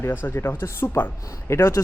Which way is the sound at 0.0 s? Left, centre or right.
Left.